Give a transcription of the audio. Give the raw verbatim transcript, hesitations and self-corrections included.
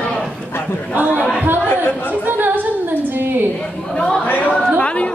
어, 밥은 식사는 하셨는지? No?